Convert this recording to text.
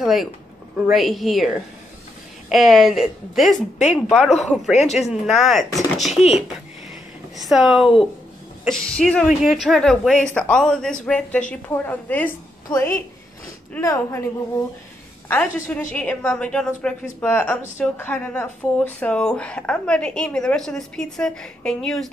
Like right here. And this big bottle of ranch is not cheap. So she's over here trying to waste all of this ranch that she poured on this plate. No, honey boo boo. I just finished eating my McDonald's breakfast, but I'm still kind of not full, so I'm about to eat me the rest of this pizza and use